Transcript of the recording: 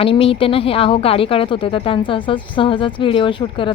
आणि मी इथे ना हे आहो गाडी काढत होते, तर त्यांचं असंच सहजच व्हिडिओ शूट करत.